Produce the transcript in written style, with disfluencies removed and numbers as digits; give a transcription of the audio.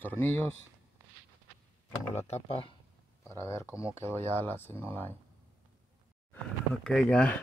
Tornillos, pongo la tapa para ver cómo quedó ya la Signalite. Ok, ya.